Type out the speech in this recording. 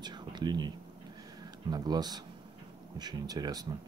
Этих вот линий на глаз очень интересно.